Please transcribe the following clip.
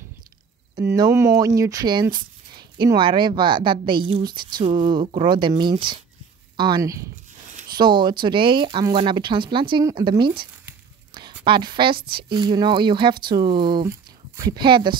No more nutrients in whatever that they used to grow the mint on. So today I'm gonna be transplanting the mint, but first, you know, you have to prepare the